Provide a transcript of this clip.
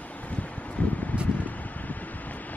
(no speech)